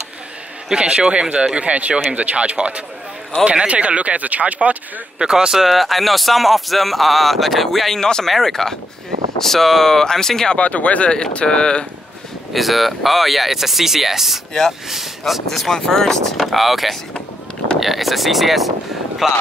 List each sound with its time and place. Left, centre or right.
0.7 s a man's voice: right
5.2 s speech: centre
5.7 s speech: centre
10.5 s speech: left
11.3 s speech: left
12.5 s speech: centre
15.6 s speech: centre
16.4 s speech: centre